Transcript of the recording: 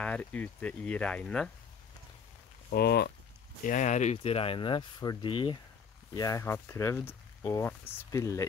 Er ute i regnet. Og jeg er ute i regnet fordi jeg har prøvd å spille.